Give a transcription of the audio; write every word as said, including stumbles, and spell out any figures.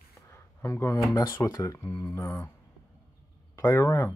I'm gonna mess with it and uh, play around.